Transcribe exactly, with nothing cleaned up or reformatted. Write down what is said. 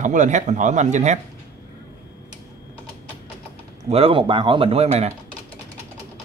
Không có lên hết, mình hỏi mấy anh trên hết. Bữa đó có một bạn hỏi mình đúng không này nè.